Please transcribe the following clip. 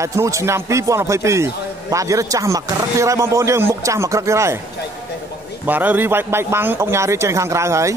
ធ្នូឆ្នាំ2022បាទនិយាយទៅចាស់មកក្រឹកទៀតហើយបងប្អូនយើងមុខចាស់មកក្រឹកទៀតហើយបាទរីវាយបែកបាំងអុកញ៉ារាជចេញខាងក្រៅហើយ។